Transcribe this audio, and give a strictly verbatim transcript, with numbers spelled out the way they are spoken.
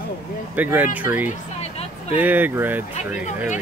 Big red tree. Big red tree. There we